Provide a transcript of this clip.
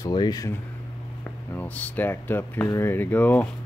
Insulation. They're all stacked up here, ready to go.